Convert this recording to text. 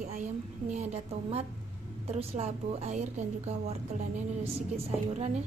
Ayam, ini ada tomat, terus labu air dan juga wortel, dan ini ada sedikit sayuran ya.